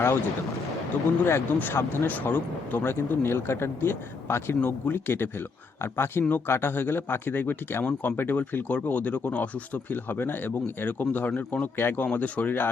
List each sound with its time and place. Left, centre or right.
1.2 s speech: left
2.9 s speech: left
11.8 s speech: left